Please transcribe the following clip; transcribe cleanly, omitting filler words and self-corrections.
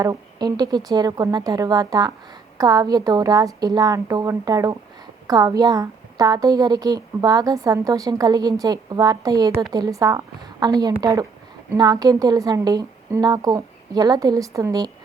ఇంటికి చేరుకున్న తరువాత కావ్యతో రాజ్ ఇలా అంటూ ఉంటాడు. కావ్య, తాతయ్య గారికి బాగా సంతోషం కలిగించే వార్త ఏదో తెలుసా అని అంటాడు. నాకేం తెలుసండి, నాకు ఎలా తెలుస్తుంది?